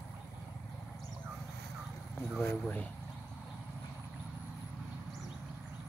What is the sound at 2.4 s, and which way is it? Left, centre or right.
Speech, left.